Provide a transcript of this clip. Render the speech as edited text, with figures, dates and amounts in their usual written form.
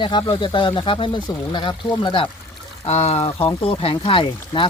นะครับเราจะเติมนะครับให้มันสูงนะครับท่วมระดับ ของตัวแผงไข่นะ